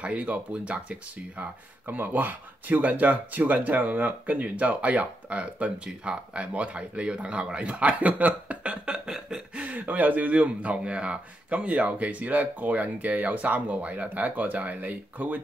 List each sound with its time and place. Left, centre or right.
0.0 s speech: right
9.7 s speech: right